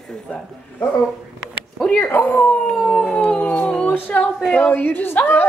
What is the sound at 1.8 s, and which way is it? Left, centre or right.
Speech, centre.